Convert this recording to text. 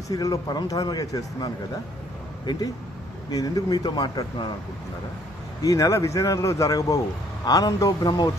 సీరియల్లో పరంధామగా చేస్తున్నాను కదా. ఏంటి నేను ఎందుకు మీతో మాట్లాడుతున్నాను అనుకుంటున్నారా? ఈ నెల విజయనగరంలో జరగబోవు ఆనందో బ్రహ్మ.